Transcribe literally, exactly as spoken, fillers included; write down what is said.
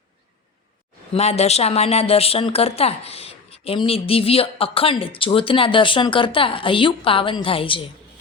માં દશામાના દર્શન કરતા, એમની દિવ્ય અખંડ જ્યોતના દર્શન કરતા હૈયું પાવન થાય છે.